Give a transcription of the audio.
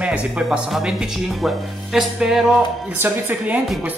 Mesi, poi passano a 25 e spero il servizio ai clienti in questo.